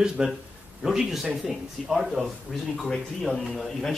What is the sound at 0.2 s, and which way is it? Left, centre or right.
A man's voice, centre.